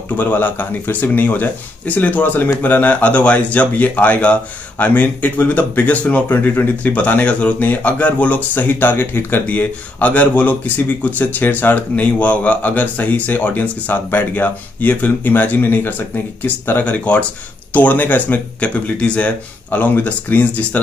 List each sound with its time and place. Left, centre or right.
0.2 s speech: left